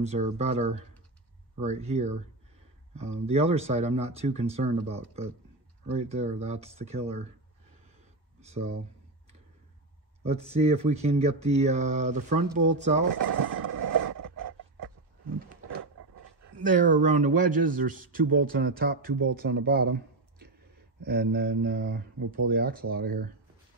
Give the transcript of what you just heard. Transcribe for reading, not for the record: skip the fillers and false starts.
Or better right here. The other side I'm not too concerned about, but right there, that's the killer. So let's see if we can get the front bolts out. There around the wedges, there's two bolts on the top, two bolts on the bottom. And then we'll pull the axle out of here.